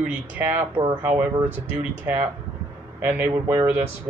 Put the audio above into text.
Duty cap, or however, it's a duty cap, and they would wear this.